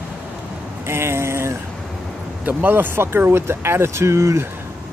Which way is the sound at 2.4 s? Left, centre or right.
Right.